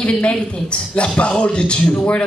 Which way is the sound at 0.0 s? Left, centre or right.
Left.